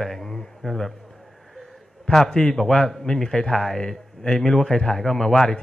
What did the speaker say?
งก็แบบ ภาพที่บอกว่าไม่มีใครถ่ายไม่รู้ว่าใครถ่ายก็มาวาดอีก